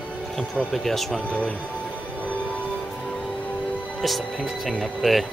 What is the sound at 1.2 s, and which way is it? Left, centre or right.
Speech, left.